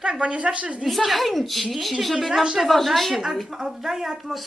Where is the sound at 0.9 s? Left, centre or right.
Centre.